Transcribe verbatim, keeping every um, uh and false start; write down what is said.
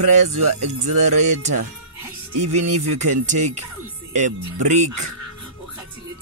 Press your accelerator, even if you can take a brick.